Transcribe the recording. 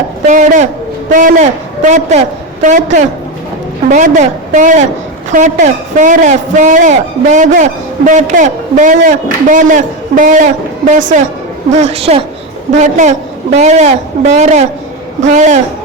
Per, पन, पत, पथ, बद, पळ, फट, फर, फळ, बग, बट, बल, बल, बळ, बस, भक्ष, भट, बळ, बर, भळ.